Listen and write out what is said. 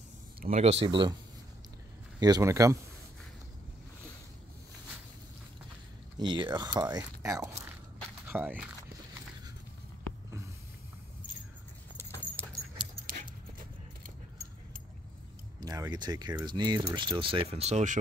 I'm going to go see Blue. You guys want to come? Yeah, hi. Ow. Hi. Now we can take care of his needs. We're still safe and social.